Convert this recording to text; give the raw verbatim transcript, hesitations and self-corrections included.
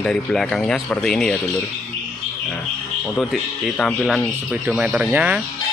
Dari belakangnya seperti ini ya dulur. Nah, untuk di, di tampilan speedometernya.